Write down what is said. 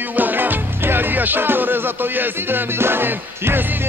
Łokieć. Jak ja się biorę za to, jestem draniem. Jest.